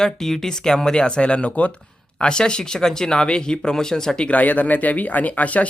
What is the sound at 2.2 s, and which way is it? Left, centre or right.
Speech, left.